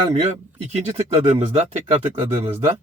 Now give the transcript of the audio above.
Gelmiyor. İkinci tıkladığımızda, tekrar tıkladığımızda.